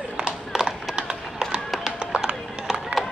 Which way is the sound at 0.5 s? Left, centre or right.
Centre.